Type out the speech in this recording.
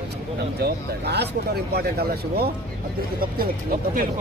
ನಮ್ಮ ಜವಾಬ್ದಾರಿ. ಕಾಸು ಕೊಟ್ಟವ್ರು ಇಂಪಾರ್ಟೆಂಟ್ ಅಲ್ಲ ಶಿವು, ಅದು ತಪ್ಪು. ತಪ್ಪು.